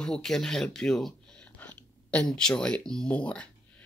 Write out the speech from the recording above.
Who can help you enjoy it more.